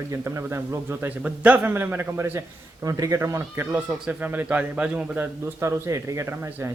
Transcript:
તમને બધા બ્લોગ જોતા છે, બધા ફેમિલી મને ખબર છે કે મને ક્રિકેટ રમવાનો કેટલો શોખ છે ફેમિલી. તો આજે બાજુમાં બધા દોસ્તારો છે, ક્રિકેટ રમે છે.